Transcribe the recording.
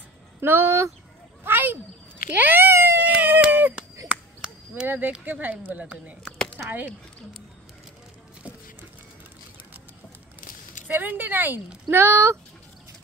No. 5। मेरा देख के 5 बोला तूने। 5। 79। No.